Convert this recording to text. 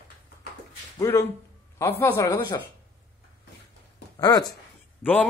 Buyurun. Hafif hasar arkadaşlar. Evet. Dolabı.